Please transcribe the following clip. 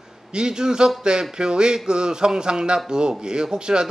이준석 대표의 그 성상납 의혹이 혹시라도